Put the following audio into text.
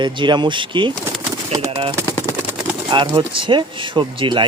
জিরা মুশকি যারা, আর হচ্ছে সবজি লাই।